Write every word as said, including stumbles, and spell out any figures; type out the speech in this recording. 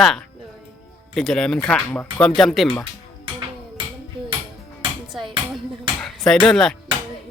โดย เป็นจะได้มันค้างบ่ความจำเต็มบ่ บ่แม่นมันเพลแล้วมันใส่โดน ใส่เดินเลย โดย.